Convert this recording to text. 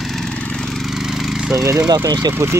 Să vedem dacă niște cuțite.